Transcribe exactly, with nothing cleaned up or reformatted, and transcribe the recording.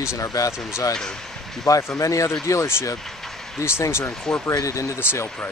In our bathrooms either. If you buy from any other dealership, these things are incorporated into the sale price.